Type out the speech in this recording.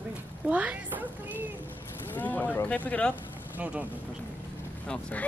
What? It's so clean. Can I pick it up? No, don't. Don't push me. Oh, sorry.